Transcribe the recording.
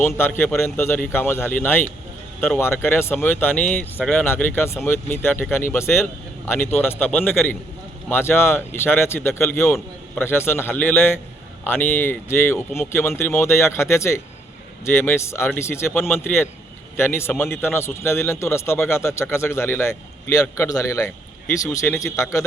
2 तारखेपर्यंत जर ही कामं झाली नाही तर वारकऱ्यासमवेत आणि सगळ्या नागरिकांसमवेत मी त्या ठिकाणी बसेल आणि तो रस्ता बंद करीन. माझ्या इशाऱ्याची दखल घेऊन प्रशासन हललेलं आहे आणि जे उपमुख्यमंत्री महोदय या खात्याचे, जे MSRDCचे पण मंत्री आहेत, त्यांनी संबंधितांना सूचना दिल्या आणि तो रस्ता बघा आता चकाचक झालेला आहे, क्लिअर कट झालेला आहे. ही शिवसेनेची ताकद.